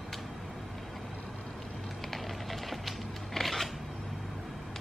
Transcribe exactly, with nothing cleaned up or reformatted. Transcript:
(no speech)